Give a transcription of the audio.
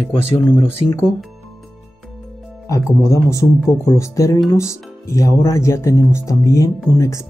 Ecuación número 5. Acomodamos un poco los términos y ahora ya tenemos también una expresión.